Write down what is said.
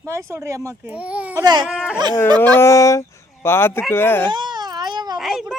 பாய் சொல்றியா அம்மாக்கு? அத ஐயோ, பார்த்துக்குவேன். ஆயா.